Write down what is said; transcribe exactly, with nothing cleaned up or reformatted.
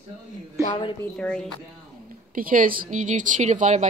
Why would it be three? Because you do two divided by